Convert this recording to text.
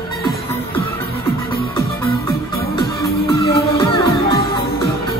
(no speech)